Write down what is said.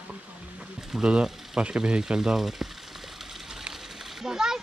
Burada da başka bir heykel daha var.